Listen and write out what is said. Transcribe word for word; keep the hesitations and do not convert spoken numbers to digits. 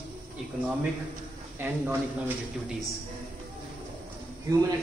Economic and non-economic activities. Human.